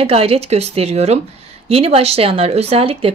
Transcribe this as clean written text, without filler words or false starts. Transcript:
Gayret gösteriyorum. Yeni başlayanlar özellikle.